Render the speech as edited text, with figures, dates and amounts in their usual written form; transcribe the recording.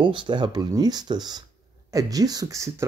Os terraplanistas? É disso que se trata.